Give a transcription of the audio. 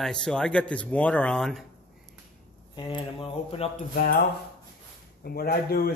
So I got this water on, and I'm going to open up the valve, and what I do